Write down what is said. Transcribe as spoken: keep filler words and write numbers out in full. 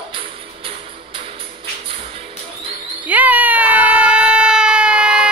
Yeah!